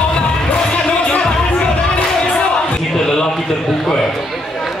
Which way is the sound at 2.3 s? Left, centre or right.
Left.